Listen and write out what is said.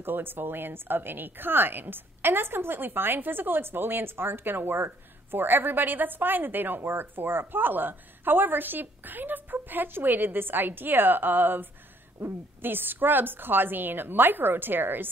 Exfoliants of any kind. And that's completely fine. Physical exfoliants aren't going to work for everybody. That's fine that they don't work for Paula. However, she kind of perpetuated this idea of these scrubs causing micro tears.